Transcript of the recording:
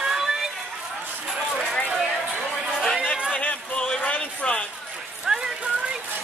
Right next to him, Chloe, right in front. Right here, Chloe.